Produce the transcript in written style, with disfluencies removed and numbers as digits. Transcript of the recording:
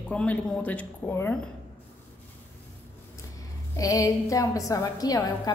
Como ele muda de cor. Então, pessoal, aqui, ó, é o